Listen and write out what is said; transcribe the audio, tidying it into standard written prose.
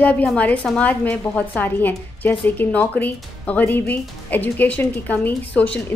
भी हमारे समाज में बहुत सारी हैं, जैसे कि नौकरी, गरीबी, एजुकेशन की कमी, सोशल।